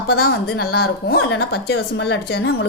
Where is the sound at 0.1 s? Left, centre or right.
Left.